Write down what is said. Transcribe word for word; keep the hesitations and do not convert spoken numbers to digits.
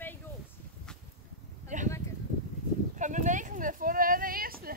Twee goals. Dat is lekker. Ga mijn negende voor de eerste.